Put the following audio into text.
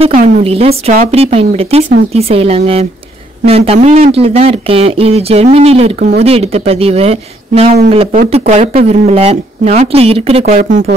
காணொலியில் ஸ்ட்ராபெரி பயன்படுத்தி ஸ்மூத்தி செய்யலாங்க. நான் தமிழ்நாட்டில் தான் இருக்கேன். இது ஜெர்மனியில் இருக்கும்போது எடுத்த பதிவு. நான் உங்களை போட்டு குழப்ப விரும்பல. நாட்டில் இருக்கிற குழப்பம்.